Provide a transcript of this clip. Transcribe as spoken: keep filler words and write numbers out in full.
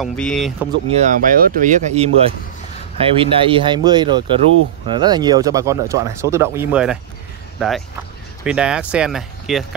Dòng vi thông dụng như là Vios, Vios i mười hay Hyundai i hai mươi rồi Cruze, rất là nhiều cho bà con lựa chọn này, số tự động i mười này. Đấy, Hyundai Accent này kia.